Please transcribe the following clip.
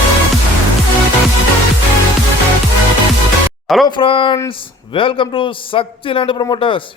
Hello friends, welcome to Sakthi land promoters.